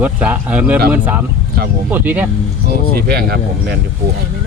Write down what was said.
13,000 ครับผม โอ้ สีแพง โอ้ สีแพงครับผม แม่นอยู่ปู่